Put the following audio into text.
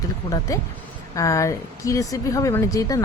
কোড়াতে। আর কি রেসিপি হবে মানে যেটা।